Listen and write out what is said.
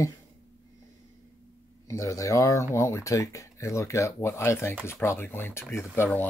There they are. Why don't we take a look at what I think is probably going to be the better one.